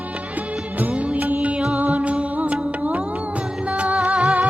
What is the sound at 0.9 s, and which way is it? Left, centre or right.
Music, right.